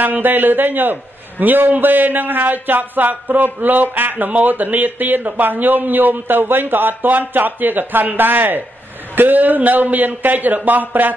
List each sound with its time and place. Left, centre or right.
0.0 s speech: right